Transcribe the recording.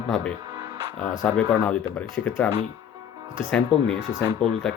ভাবে সার্ভে করা নাও যেতে পারে। সেক্ষেত্রে আমি হচ্ছে স্যাম্পল নিয়ে সেই স্যাম্পলটাকে।